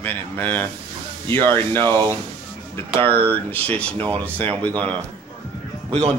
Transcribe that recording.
Minute, man. You already know the third and shit, you know what I'm saying? We're gonna